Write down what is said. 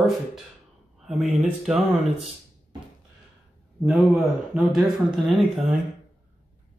Perfect. I mean, it's done. It's no different than anything.